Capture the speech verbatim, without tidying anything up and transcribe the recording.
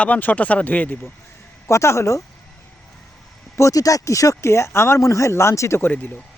সাবান ছটা ছাড়া ধুয়ে দিব। কথা হলো, প্রতিটা কৃষককে আমার মনে হয় লাঞ্ছিত করে দিল।